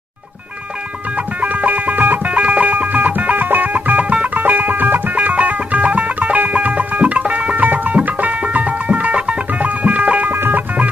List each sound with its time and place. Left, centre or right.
1.1 s music: right
10.3 s music: right